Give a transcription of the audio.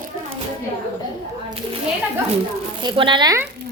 हे कोणाला?